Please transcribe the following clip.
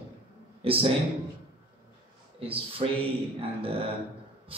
Is same. It's free and.